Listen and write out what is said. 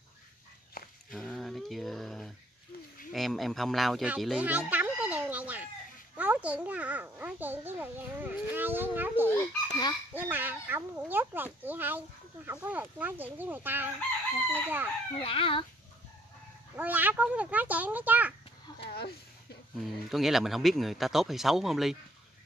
Đó, thấy chưa? Em Phong lau cho chị Ly đó. Hai cấm cái điều này nè. Nói chuyện với họ, nói chuyện với người ai ấy nói chuyện. Nhưng mà không nhất là chị hai không có được nói chuyện với người ta. Nghe chưa? Người lạ hả? Người lạ cũng được nói chuyện đó chứ. Ừ, có nghĩa là mình không biết người ta tốt hay xấu phải không Ly?